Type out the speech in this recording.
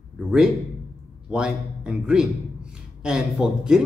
The red, white, and green. And for getting